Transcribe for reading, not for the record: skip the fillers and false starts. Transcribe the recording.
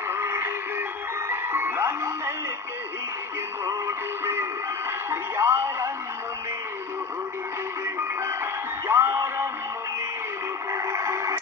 ನೋಡುವೆ, ನನ್ನೇಕೆ ಹೀಗೆ ನೋಡುವೆ, ಯಾರನ್ನು ನೀನು ಹುಡುಕುವೆ, ಯಾರನ್ನು ನೀನು ಹುಡುಕುವೆ?